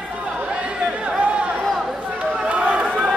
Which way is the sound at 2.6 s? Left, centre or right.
Right.